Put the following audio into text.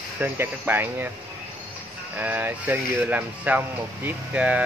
Sơn chào các bạn nha. Sơn vừa làm xong một chiếc.